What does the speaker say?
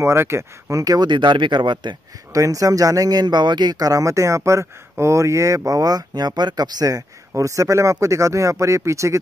मुबारक है उनके वो दीदार भी करवाते हैं। तो इनसे हम जानेंगे इन बाबा की करामतें यहाँ पर और ये बाबा यहाँ पर कब से है। और उससे पहले मैं आपको दिखा दूँ यहाँ पर ये पीछे की।